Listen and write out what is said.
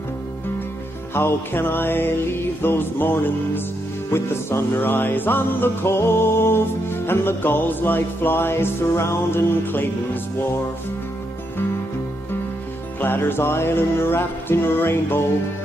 How can I leave those mornings with the sunrise on the cove and the gulls like flies surrounding Clayton's Wharf? Platter's Island wrapped in rainbow.